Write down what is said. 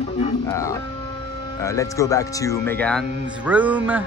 Let's go back to Megan's room.